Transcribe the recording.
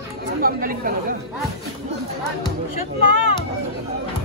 Ang galing talaga. Shoot mo!